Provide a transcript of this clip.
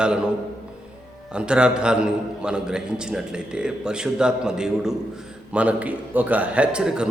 అంతరార్థాన్ని మనం గ్రహించినట్లయితే పరిశుద్ధాత్మ దేవుడు మనకి ఒక హెచ్చరికను.